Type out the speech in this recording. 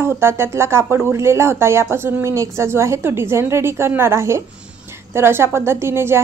होता त्यातला कापड उरलेला होता, यापासून मी नेकचा जो आहे तो डिझाईन रेडी करणार आहे. तर अशा पद्धतीने जे